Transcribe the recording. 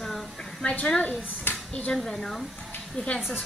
My channel is Agent Venom. You can subscribe.